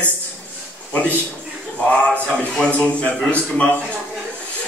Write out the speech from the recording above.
Und ich, boah, ich habe mich vorhin so nervös gemacht.